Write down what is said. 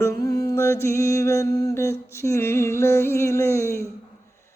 ജീവന്റെ ചില്ലയിലെ.